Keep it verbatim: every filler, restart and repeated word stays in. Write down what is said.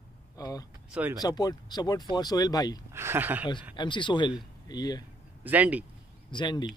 Sohail. Support support for Sohail भाई, M C Sohail, ये. Zandy. Zandy.